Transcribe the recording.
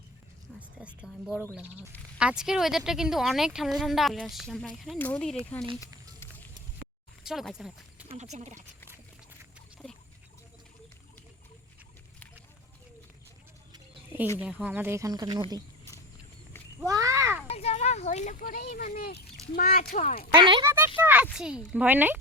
আস্তে আস্তে হয়, বড়গুলো হয়। আজকের ওয়েদারটা কিন্তু অনেক ঠান্ডা ঠান্ডা। চলে আসছি আমরা এখানে নদীর এখানে। চলো গাইস, আমি ভাবছি আমাকে দেখাচ্ছে। এই দেখো আমাদের এখানকার নদী। ওয়াও, জমা হইলে পরেই মানে মাছ হয়। ভয় নাই? দেখতে পাচ্ছি। ভয় নাই?